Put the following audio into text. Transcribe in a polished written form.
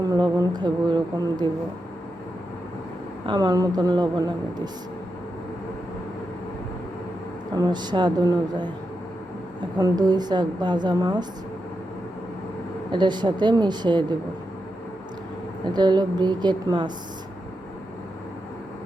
লবণ খাইব এরকম দিব, আমার মতন লবণ আমি দিছি আমার স্বাদ অনুযায়ী। এখন 2 চাক ভাজা মাছ এটার সাথে মিশিয়ে দেব। এটা হলো ব্রিকেট মাছ।